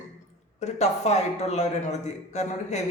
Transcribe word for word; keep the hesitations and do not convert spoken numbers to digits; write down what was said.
ഒരു ടഫായിട്ടുള്ള ഒരു എനർജി, കാരണം ഒരു ഹെവി.